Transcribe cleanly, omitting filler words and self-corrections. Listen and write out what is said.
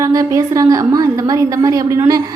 பேசுகிறாங்க. அம்மா இந்த மாதிரி இந்த மாதிரி அப்படின்னு.